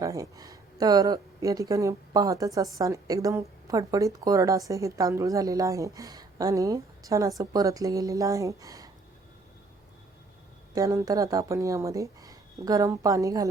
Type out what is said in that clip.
आहे. तर या ठिकाणी पाहतच असताना एकदम फडफडीत कोरडा असं हे तांदूळ झालेलं आहे आणि छान असं परतले गेलेलं आहे. त्यानंतर आता आपण यामध्ये गरम पाणी घालणार.